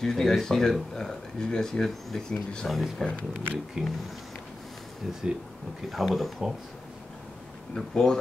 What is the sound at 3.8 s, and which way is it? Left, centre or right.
Speech, centre.